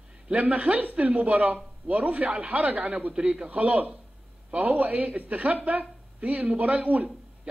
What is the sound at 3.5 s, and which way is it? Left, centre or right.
Speech, right.